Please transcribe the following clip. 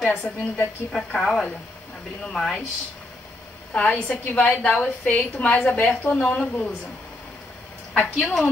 Peça vindo daqui pra cá, olha, abrindo mais, tá? Isso aqui vai dar o efeito mais aberto ou não na blusa. Aqui no